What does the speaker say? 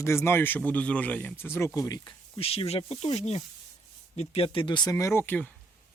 Знаю, що буду з урожаєм. Це з року в рік. Кущі вже потужні, від 5 до 7 років.